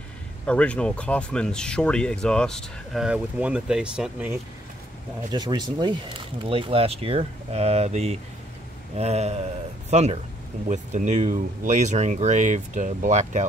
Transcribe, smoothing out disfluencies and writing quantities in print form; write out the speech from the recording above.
Original Kaufman's Shorty exhaust with one that they sent me just recently, late last year, the Thunder with the new laser engraved blacked out.